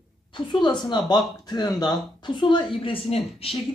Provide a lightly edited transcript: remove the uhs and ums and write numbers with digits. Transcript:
Pusulasına baktığında pusula ibresinin şekil